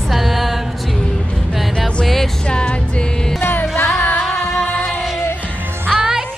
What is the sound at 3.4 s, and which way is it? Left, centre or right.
Music, left.